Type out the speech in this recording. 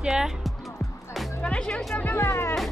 Konečně už tam jdeme.